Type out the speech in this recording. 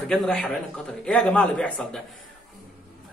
فرجاني رايح الريان القطري. إيه يا جماعة اللي بيحصل ده؟